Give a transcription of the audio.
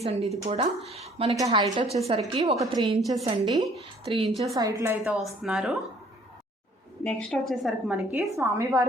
అండి. ఇది కూడా మనకి హైట్ వచ్చేసరికి ఒక 3 ఇంచెస్ అండి. 3 ఇంచెస్ హైట్లో అయితే వస్తున్నారు. నెక్స్ట్ వచ్చేసరికి మనకి స్వామివారి.